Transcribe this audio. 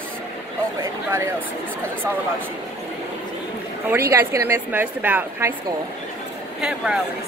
Over anybody else's, because it's all about you. And what are you guys going to miss most about high school? Pep rallies.